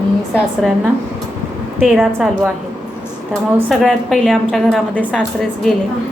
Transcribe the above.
आणि सासऱ्यांना 13 चालू आहे. त्यामुळं सगळ्यात पहिले आमच्या घरामध्ये सासरेच गेले.